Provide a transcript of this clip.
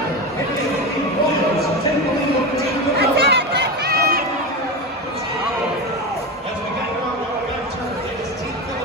That's it, that's it! As we get around the back turn, it is Team.